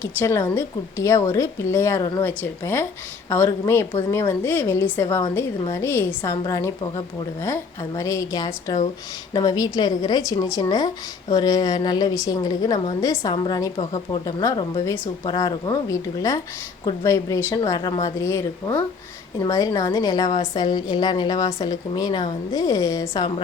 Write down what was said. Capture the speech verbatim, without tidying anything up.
கிச்சனில் வந்து குட்டியாக ஒரு பிள்ளையார் ஒன்று வச்சுருப்பேன். அவருக்குமே எப்போதுமே வந்து வெள்ளி செவ்வாய் வந்து இது மாதிரி சாம்பிராணி புகை போடுவேன். அது மாதிரி கேஸ் ஸ்டவ், நம்ம வீட்டில் இருக்கிற சின்ன சின்ன ஒரு நல்ல விஷயங்களுக்கு நம்ம வந்து சாம்பிராணி புகை போட்டோம்னா ரொம்பவே சூப்பராக இருக்கும். வீட்டுக்குள்ளே குட் வைப்ரேஷன் வர்ற மாதிரியே இருக்கும். இந்த மாதிரி நான் வந்து நிலவாசல், எல்லா நிலவாசலுக்குமே நான் வந்து சாம்பிராணி.